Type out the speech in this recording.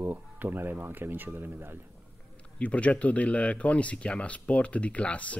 Torneremo anche a vincere delle medaglie. Il progetto del CONI si chiama Sport di Classe.